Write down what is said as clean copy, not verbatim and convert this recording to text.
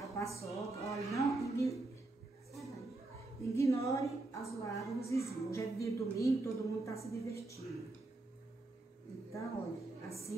A paçoca, olha, não ignore a zoada dos vizinhos. Hoje é dia de domingo, todo mundo tá se divertindo. Então, olha, assim.